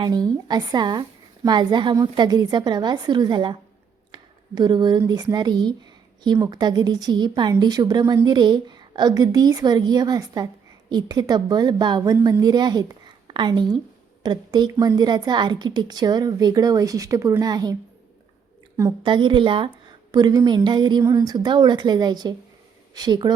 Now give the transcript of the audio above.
आणि असा माझा हा मुक्तागिरीचा प्रवास सुरू झाला. दूरवरून दिसणारी ही मुक्तागिरीची पांढरी शुभ्र मंदिरे अगदी स्वर्गीय भासतात. इथे तब्बल 52 मंदिरे आहेत आणि प्रत्येक मंदिराचं आर्किटेक्चर वेगळं वैशिष्ट्यपूर्ण आहे. मुक्तागिरीला पूर्वी मेंढागिरी म्हणून सुद्धा ओळखले जायचे. शेकडो.